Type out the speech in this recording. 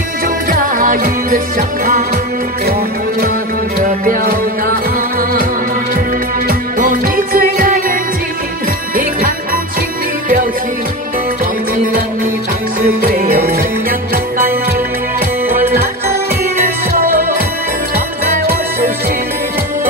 中压抑的想法，慌乱的表达。我眯醉的眼睛，你看不清的表情，忘记了你当时会有怎样的反应。我拉着你的手，放在我手心。